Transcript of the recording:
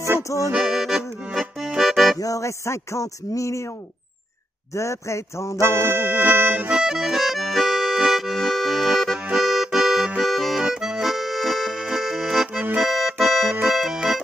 Son trône, il y aurait 50 millions de prétendants.